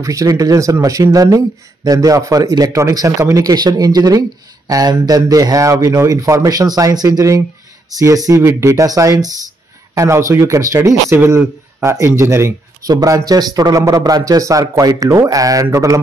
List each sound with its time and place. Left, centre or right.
0.0 s speech: right
3.5 s speech: right
12.9 s speech: right